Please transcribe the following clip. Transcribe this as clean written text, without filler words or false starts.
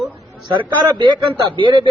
ಸರ್ಕಾರ ಬೇಕಂತ ಬೇರೆ.